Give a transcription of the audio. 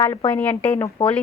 కాలిపోయినాయి అంటే నువ్వు పోలీస్.